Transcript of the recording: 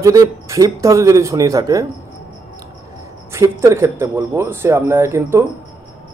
যদি ফিফথ হাউসে যদি শনি থাকে, ফিফথের ক্ষেত্রে বলবো সে আপনাকে কিন্তু